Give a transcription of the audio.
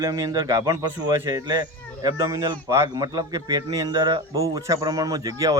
એમની અંદર ગાભણ પશુ હોય છે એટલે એબડોમિનલ ભાગ, મતલબ કે પેટની અંદર બહુ ઓછા પ્રમાણમાં જગ્યા હોય.